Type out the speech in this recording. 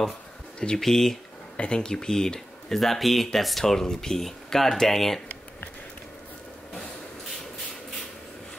Did you pee? I think you peed. Is that pee? That's totally pee. God dang it.